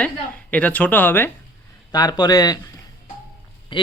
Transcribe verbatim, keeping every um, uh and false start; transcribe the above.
এটা ছোট হবে। তারপরে।